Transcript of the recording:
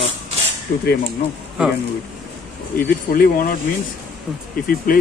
2-3 mm, no? You can move it. If it fully worn out means, if you place